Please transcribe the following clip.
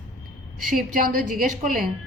শিবচন্দ্র জিজ্ঞেস করলেন,